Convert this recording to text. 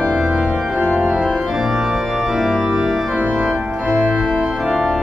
(no speech)